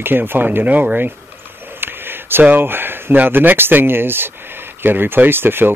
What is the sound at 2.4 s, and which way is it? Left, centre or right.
Speech, right.